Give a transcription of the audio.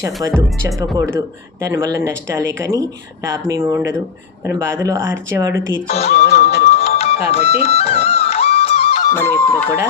చెప్పొద్దు, చెప్పకూడదు. దానివల్ల నష్టాలే కానీ లాభమేమి ఉండదు. మన బాధలో ఆర్చేవాడు తీర్చేవాడు ఎవరు ఉండరు. కాబట్టి మనం ఎప్పుడు కూడా.